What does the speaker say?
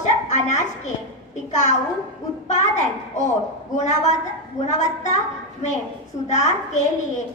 अनाज के टिकाऊ उत्पादन और गुणवत्ता में सुधार के लिए।